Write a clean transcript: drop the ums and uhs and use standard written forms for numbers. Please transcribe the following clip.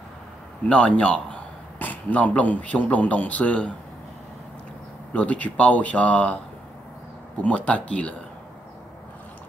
Noj nyom, noj nplooj xyoob nplooj ntoo xwb, luag twb tsis paub xyov puas muaj tag kis lawm.